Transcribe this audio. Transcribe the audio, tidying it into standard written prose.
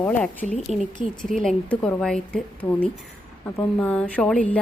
Actually എനിക്ക് ഇച്ചിരി length കുറവായിട്ട് തോന്നി. അപ്പം ഷോൾ.